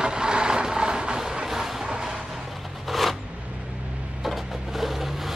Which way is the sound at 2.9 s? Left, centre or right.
Centre.